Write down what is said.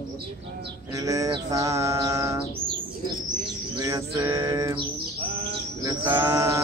אליך וישם לך.